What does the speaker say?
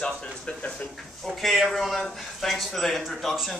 Afternoon is a bit different. Okay, everyone, thanks for the introduction.